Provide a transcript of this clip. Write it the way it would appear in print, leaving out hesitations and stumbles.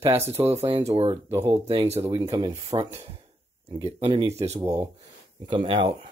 Past the toilet flange or the whole thing so that we can come in front and get underneath this wall and come out.